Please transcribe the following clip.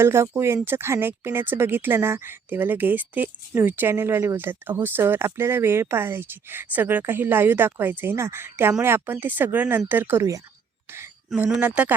काकू यांचं खाण्यापिण्याचं बघितलं ना, तेव्हा लगेच ते न्यूज चॅनलवाले बोलतात, अहो सर, आपल्याला वेळ पाळायची, सगळं काही लाईव्ह दाखवायचं आहे ना, त्यामुळे आपण ते सगळं नंतर करूया. म्हणून आता काय.